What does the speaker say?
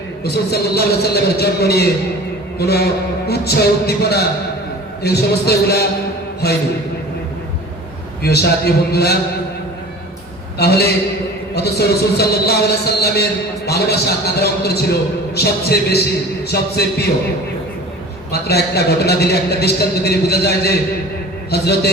রাসূল সাল্লাল্লাহু আলাইহি সাল্লামের জন্ম নিয়ে কোনো উৎসাহ উদ্দীপনা এই সমস্ত এগুলা হয়নি। প্রিয় সাথী বন্ধুরা, তাহলে অথচ রাসূল সাল্লাল্লাহু আলাইহি সাল্লামের ভালোবাসা তাদের অন্তর ছিল সবচেয়ে বেশি, সবচেয়ে প্রিয়। মাত্র একটা ঘটনা দিলে, একটা দৃষ্টান্ত দিলে বোঝা যায় যে হযরতে।